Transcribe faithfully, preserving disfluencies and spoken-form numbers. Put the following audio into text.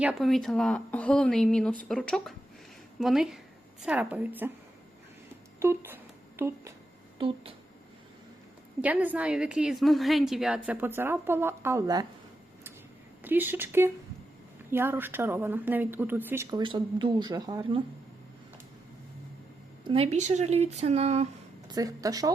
Я помітила головний мінус ручок. Вони царапаються. Тут, тут, тут. Я не знаю, в який з моментів я це поцарапала, але трішечки я розчарована. Навіть отут свічка вийшла дуже гарно. Найбільше жаліються на цих пташок.